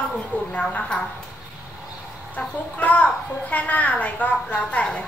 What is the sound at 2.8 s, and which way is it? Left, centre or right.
A woman's voice, left.